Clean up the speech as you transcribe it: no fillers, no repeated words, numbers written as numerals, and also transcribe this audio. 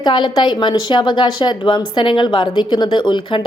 കാലത്തായി മനുഷ്യാവകാശ ധ്വംസനങ്ങൾ വർദ്ധിക്കുന്നത്.